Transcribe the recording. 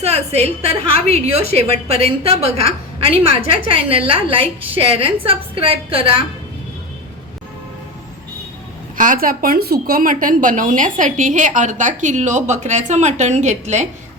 असेल तर हा व्हिडिओ शेवटपर्यंत बघा आणि माझ्या चॅनलला like, share and subscribe करा. आज आपण सुकं मटण बनवण्यासाठी हे अर्धा किलो बकऱ्याचं मटण घेतलंय.